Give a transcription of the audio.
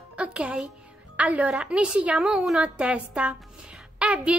Ok, allora ne scegliamo uno a testa. Abby.